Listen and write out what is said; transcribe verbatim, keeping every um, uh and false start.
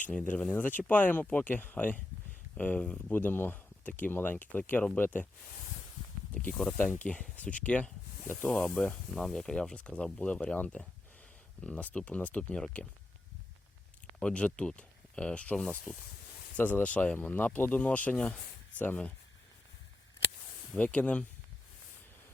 Деревини не зачіпаємо поки, хай е, будемо такі маленькі клики робити, такі коротенькі сучки, для того, аби нам, як я вже сказав, були варіанти наступ, наступні роки. Отже, тут, е, що в нас тут? Це залишаємо на плодоношення, це ми викинемо.